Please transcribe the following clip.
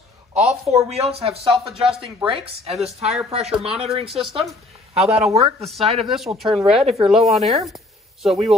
All four wheels have self-adjusting brakes and this tire pressure monitoring system. How that'll work, the side of this will turn red if you're low on air. So we will